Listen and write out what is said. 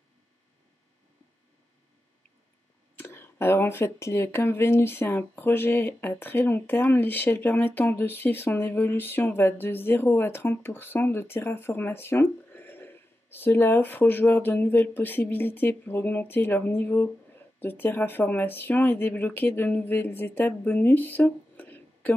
Alors en fait, comme Vénus est un projet à très long terme, l'échelle permettant de suivre son évolution va de 0 à 30% de terraformation. Cela offre aux joueurs de nouvelles possibilités pour augmenter leur niveau de terraformation et débloquer de nouvelles étapes bonus.